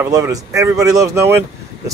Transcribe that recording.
I love it is everybody loves knowing the